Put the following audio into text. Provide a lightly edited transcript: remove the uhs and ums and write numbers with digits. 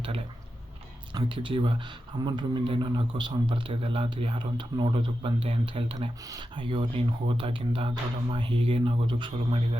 ಅದಕ್ಕೆ ಜೀವ, ಅಮ್ಮನ ರೂಮಿಂದ ಏನೋ ನಗೋ ಸೌಂಡ್ ಬರ್ತಾಯಿದೆಯಲ್ಲ, ಅದು ಯಾರು ಅಂತ ನೋಡೋದಕ್ಕೆ ಬಂದೆ ಅಂತ ಹೇಳ್ತಾನೆ. ಅಯ್ಯೋ, ನೀನು ಹೋದಾಗಿಂದ ದೊಡ್ಡಮ್ಮ ಹೀಗೆ ನಗೋದಕ್ಕೆ ಶುರು ಮಾಡಿದ್ದಾರೆ.